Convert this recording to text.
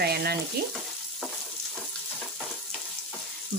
అన్నానికి.